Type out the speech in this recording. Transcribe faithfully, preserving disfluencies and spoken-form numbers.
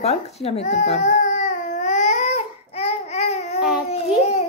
Parc? Cine a venit în parc? Aki.